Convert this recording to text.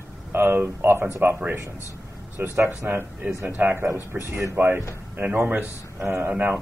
of offensive operations. So Stuxnet is an attack that was preceded by an enormous amount